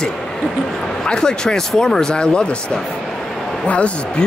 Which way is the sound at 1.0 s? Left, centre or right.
Centre.